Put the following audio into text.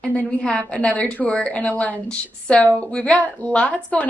And then we have another tour and a lunch. So we've got lots going